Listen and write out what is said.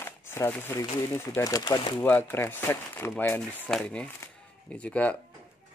100.000 ini sudah dapat dua kresek, lumayan besar ini. Ini juga.